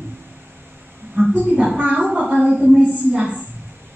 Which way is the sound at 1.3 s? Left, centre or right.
Right.